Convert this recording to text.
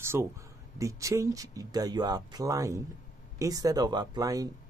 So the change that you are applying, instead of applying